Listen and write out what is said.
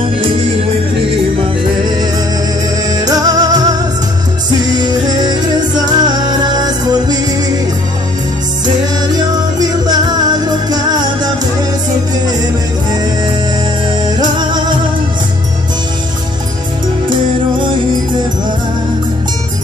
Conmigo en primaveras, si regresaras por mí, sería un milagro cada beso que me dieras. Pero hoy te vas.